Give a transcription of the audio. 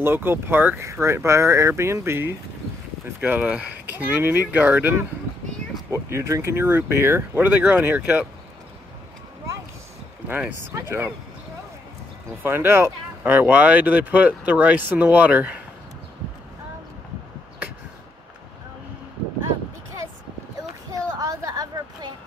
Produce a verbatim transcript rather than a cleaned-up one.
Local park right by our Airbnb. They've got a community garden. What, you're drinking your root beer. What are they growing here, Kep? Rice. Nice, good job. We'll find out. All right, why do they put the rice in the water? Um, um, uh, because it will kill all the other plants.